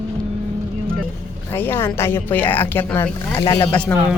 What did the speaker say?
Ayan, tayo po ay aakyat na lalabas ng